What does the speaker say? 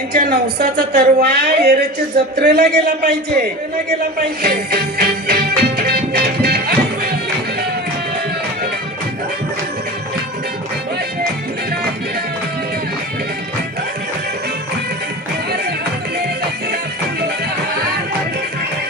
त्यांच्या नवसाचा तरवा येरच्या जत्रेला गेला पाहिजे, गेला पाहिजे.